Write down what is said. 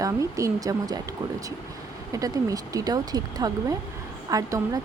আমি 3 চামচ অ্যাড করেছি। এটাতে মিষ্টিটাও ঠিক থাকবে। আর তোমরা